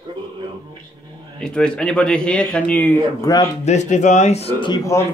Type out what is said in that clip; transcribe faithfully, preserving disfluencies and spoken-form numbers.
If there is anybody here, can you grab this device? Keep hold.